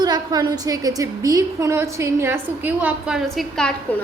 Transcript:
રાખવાનું છે કે જે બી ખૂણો છે ત્યાં શું કેવું આપવાનો છે? કાટખૂણો.